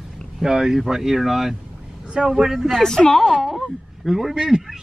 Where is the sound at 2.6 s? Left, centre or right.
Centre.